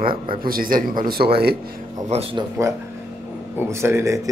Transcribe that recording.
Po Jésus abi mbala soko aye avant so na croix oyo bosalela ye te.